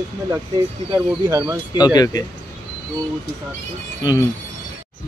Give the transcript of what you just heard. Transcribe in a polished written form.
इसमें लगते हैं स्पीकर वो भी हरमन्स के। ओके। तो उस हिसाब से।